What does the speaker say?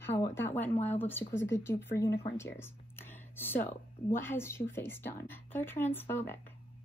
How that Wet n Wild lipstick was a good dupe for Unicorn Tears. So what has Too Faced done? They're transphobic.